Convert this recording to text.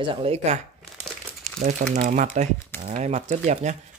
Dạng lưỡi cài. Đây phần mặt đây. Đấy, mặt rất đẹp nhá.